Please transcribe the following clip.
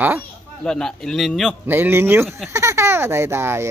Ha? Wala na, El Nino. Na El Nino. Patay tayo.